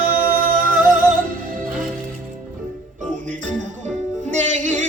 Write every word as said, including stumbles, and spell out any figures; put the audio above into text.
오늘 지나고 내일.